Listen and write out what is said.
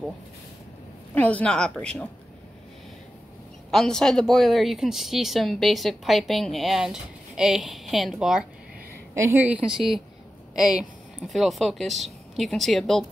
Well, it's not operational. On the side of the boiler, you can see some basic piping and a handbar. And here you can see a, if it'll focus, you can see a build.